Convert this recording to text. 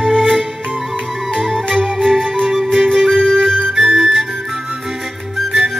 (no speech)